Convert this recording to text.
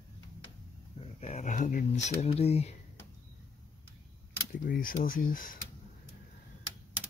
About 170 degrees Celsius.